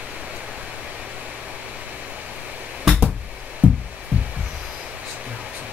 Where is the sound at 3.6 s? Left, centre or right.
Right.